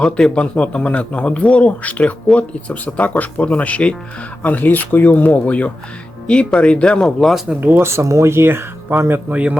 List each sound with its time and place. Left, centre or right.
0.3 s a man's voice: left
2.8 s speech: left
4.4 s a man's voice: left
7.8 s speech: right
9.0 s a man's voice: right
9.3 s speech: right